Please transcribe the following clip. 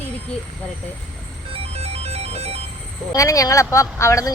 രീതിക്ക് വരട്ടെ. അങ്ങനെ ഞങ്ങളപ്പം അവിടെ നിന്ന്.